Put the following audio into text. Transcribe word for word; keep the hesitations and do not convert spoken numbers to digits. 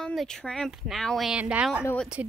On the tramp now, and I don't know what to